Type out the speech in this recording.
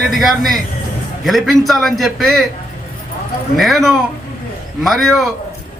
రెడ్డి గారిని గెలిపించాలని చెప్పి నేను మరియు.